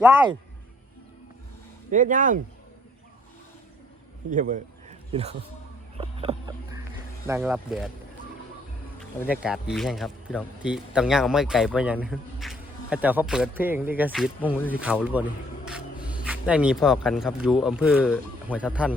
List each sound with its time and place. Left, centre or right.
1.9 s speech: centre
4.3 s a man's voice: centre
6.0 s a sound: centre
7.3 s speech: centre
9.4 s speech: centre